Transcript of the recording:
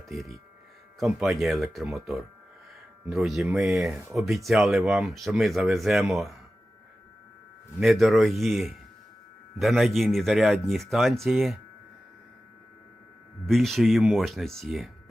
Рік. Компанія «Електромотор». Друзі, ми обіцяли вам, що ми завеземо недорогі да надійні зарядні станції більшої мощності.